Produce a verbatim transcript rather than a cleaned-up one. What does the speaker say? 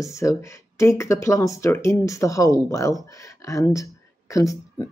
So dig the plaster into the hole well and con-